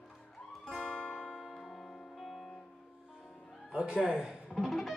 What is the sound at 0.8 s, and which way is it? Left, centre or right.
Music, left.